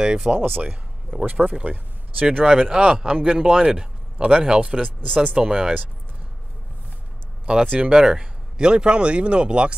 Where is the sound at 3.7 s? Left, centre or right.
Centre.